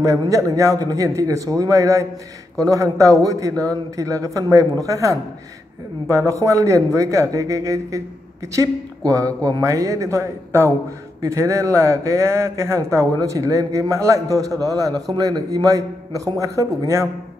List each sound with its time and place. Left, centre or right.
0.0 s speech: right